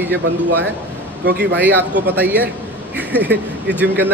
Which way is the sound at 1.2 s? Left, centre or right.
Right.